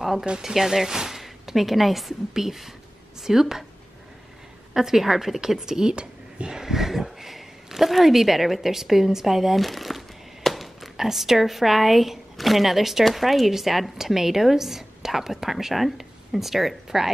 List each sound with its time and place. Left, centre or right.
0.4 s a woman's voice: centre
4.7 s a woman's voice: centre
5.9 s a sound: right
6.5 s speech: centre
9.7 s crumpling: centre
11.0 s a woman's voice: centre